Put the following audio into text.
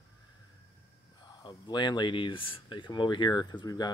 Landladies, they come over here because we've got